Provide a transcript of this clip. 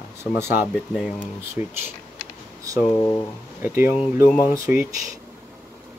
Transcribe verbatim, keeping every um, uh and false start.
Sumasabit na yung switch. So, ito yung lumang switch.